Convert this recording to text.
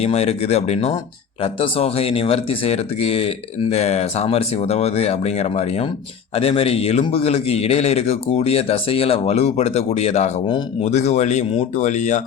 அதிகமாக இருக்குது அப்படின்னும், ரத்த சோகையை நிவர்த்தி செய்கிறதுக்கு இந்த சாமரிசி உதவுது அப்படிங்கிற மாதிரியும், அதேமாதிரி எலும்புகளுக்கு இடையில் இருக்கக்கூடிய தசைகளை வலுவுபடுத்தக்கூடியதாகவும், முதுகு வலி, மூட்டு வலியாக.